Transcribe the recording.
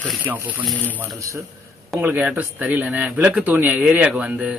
கிடைக்கும் அப்பப்போ new new models. உங்களுக்கு அட்ரஸ் தெரியலன்னு விளக்கு தூண் ஏரியாவுக்கு வந்து.